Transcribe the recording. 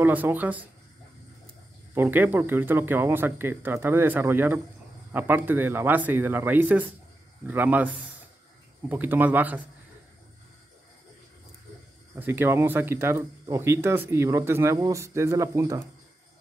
Las hojas. ¿Por qué? Porque ahorita lo que vamos a tratar de desarrollar, aparte de la base y de las raíces, ramas un poquito más bajas. Así que vamos a quitar hojitas y brotes nuevos desde la punta.